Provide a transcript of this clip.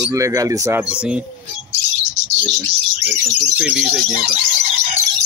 Tudo legalizado assim. Olha aí. Eles estão tudo felizes aí dentro.